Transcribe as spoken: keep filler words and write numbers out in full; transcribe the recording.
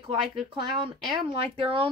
Like a clown and like their own.